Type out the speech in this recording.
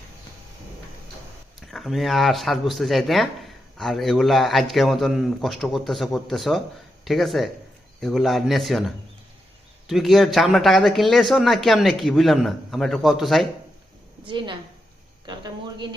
আমি আর শ্বাস বুঝতে চাই না। আর এগুলা আজকের মতন কষ্ট করতেছো করতেছো, ঠিক আছে, এগুলা আর নেছিও না। তুমি কি চামড়া টাকা দিয়ে কিনলে এসো না কেমনে কি বুঝলাম না, আমরা একটু কত চাই। জি না, কালকে মুরগি।